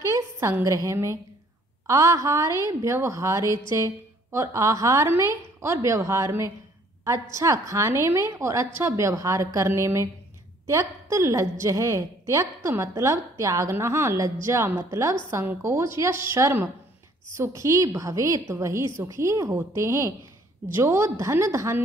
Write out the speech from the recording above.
के संग्रह में। आहारे व्यवहारे च, और आहार में और व्यवहार में, अच्छा खाने में और अच्छा व्यवहार करने में। त्यक्त लज्ज है, त्यक्त मतलब त्यागना, लज्जा मतलब संकोच या शर्म। सुखी भवेत, वही सुखी होते हैं। जो धन धान्य।